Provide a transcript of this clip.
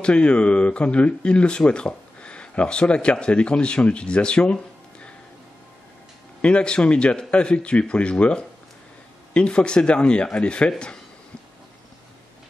Quand il le souhaitera. Alors sur la carte, il y a des conditions d'utilisation, une action immédiate à effectuer pour les joueurs. Une fois que cette dernière elle est faite,